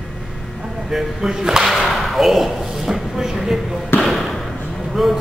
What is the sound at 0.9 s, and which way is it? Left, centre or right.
Speech, centre.